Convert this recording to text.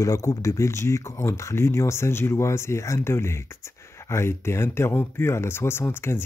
De la Coupe de Belgique entre l'Union Saint-Gilloise et Anderlecht a été interrompu à la 75e.